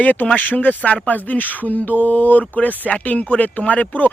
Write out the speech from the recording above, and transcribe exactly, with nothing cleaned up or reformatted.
তোমার সঙ্গে চার পাঁচ দিন সুন্দর করে চ্যাটিং করে তোমারে পুরো।